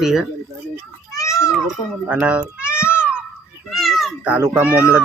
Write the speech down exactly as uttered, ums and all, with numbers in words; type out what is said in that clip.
છે અને તાલુકા મામલતદાર.